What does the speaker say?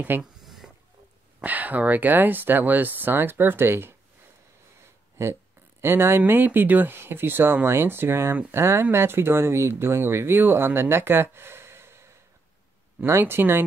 Anything. Alright guys, that was Sonic's birthday. And I may be doing, if you saw my Instagram, I'm actually going to be doing a review on the NECA 1990.